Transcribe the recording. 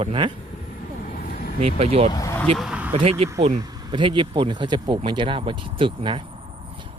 ชน์นะ มีประโยชน์ประเทศญี่ปุ่น ประเทศญี่ปุ่นเขาจะปลูกมันยาราไว้ที่ตึกนะ